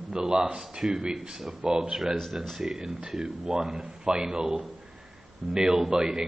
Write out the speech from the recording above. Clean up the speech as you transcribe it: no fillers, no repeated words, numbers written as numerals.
The last 2 weeks of Bob's residency into one final nail-biting.